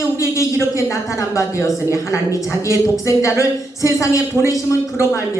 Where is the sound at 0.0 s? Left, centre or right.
Left.